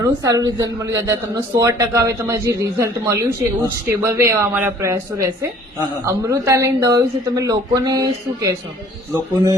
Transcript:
ઘણું સારું રિઝલ્ટ મળ્યું દાદા તમને. 100% હવે તમારે જે રિઝલ્ટ મળ્યું છે એવું જ સ્ટેબલ રહે એવા અમારા પ્રયાસો રહેશે. હા હા અમૃતાલયની દવા વિશે તમે લોકોને શું કહેશો? લોકોને.